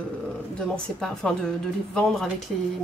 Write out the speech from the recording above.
De m'en séparer, enfin de les vendre avec les.